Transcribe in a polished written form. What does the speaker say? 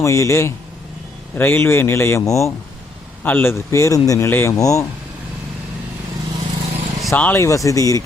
அருகாமையிலே ரயில்வே நிலையமோ அல்லது பேருந்து நிலையமோ சாலை வசதி.